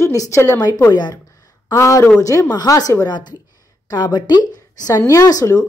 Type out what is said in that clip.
నిశ్చలమైపోయారు. ఆ రోజే మహాశివరాత్రి. కాబట్టి సన్యాసులు.